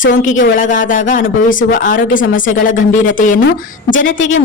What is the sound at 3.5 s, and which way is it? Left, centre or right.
Speech, left.